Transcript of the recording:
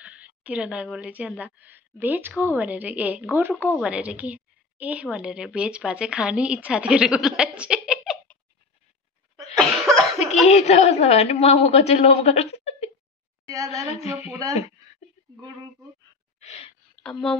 किरणा गोले चाहिँ अन्त भेजको भनेर, ए गोरुको भनेर कि ए भनेर भेज भए चाहिँ खाने इच्छा थियो अरे उसलाई चाहिँ। के छ भने मोमोको चाहिँ लोभ गर्छ। याद आएर पुरा गोरुको। मोमो।